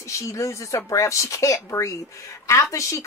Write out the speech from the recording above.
She loses her breath. She can't breathe. After she